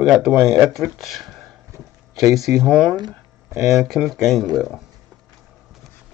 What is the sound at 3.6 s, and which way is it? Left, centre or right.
Speech, centre.